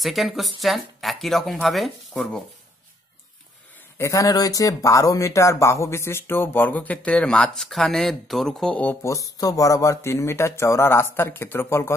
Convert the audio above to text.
Second question একই রকম ভাবে করব। এখানে রয়েছে 12 মিটার বাহু বিশিষ্ট বর্গক্ষেত্রের মাঝখানে দৈর্ঘ্য ও প্রস্থ বরাবর 3 মিটার চওড়া রাস্তার ক্ষেত্রফল কত?